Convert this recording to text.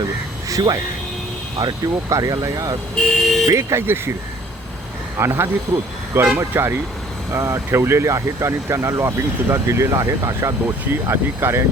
शिवाय RTO कार्यालयात बेकायदेशीर अनधिकृत कर्मचारी ठेवलेले आहेत आणि त्यांना लॉबिंगसुद्धा दिलेलं आहे. अशा दोषी अधिकाऱ्यांची.